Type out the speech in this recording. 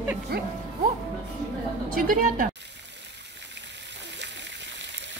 О, тигрята.